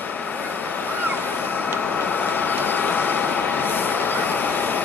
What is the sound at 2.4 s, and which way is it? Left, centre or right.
Vehicle, left.